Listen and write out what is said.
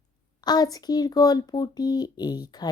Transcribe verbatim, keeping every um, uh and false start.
আজকের গল্পটি এইখানে।